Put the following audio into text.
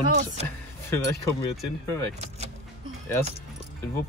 Raus. Vielleicht kommen wir jetzt hier nicht mehr weg. Erst in Wuppertal.